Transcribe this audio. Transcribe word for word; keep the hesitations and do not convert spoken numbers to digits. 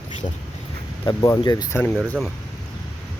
Yapmışlar. Tabi bu amcayı biz tanımıyoruz ama.